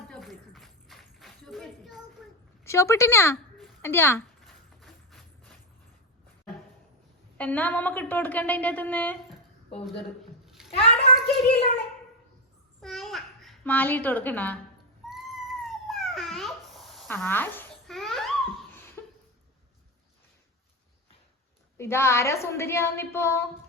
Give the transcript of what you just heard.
ഷോപ്പിട്ടിനാ എന്തിയാ? എന്നാ അമ്മമ്മക്ക് ഇട്ട് കൊടുക്കണ്ട അതിന്റെ അകത്തുനിന്ന്? മാല ഇട്ട് കൊടുക്കണ. ആ, ഇതാരാ സുന്ദരിയാവുന്നിപ്പോ?